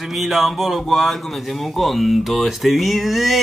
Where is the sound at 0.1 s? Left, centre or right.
Centre.